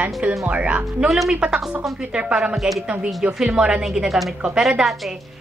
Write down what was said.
Filmora. Nung lumipat ako sa computer para mag-edit ng video, Filmora na yung ginagamit ko. Pero dati,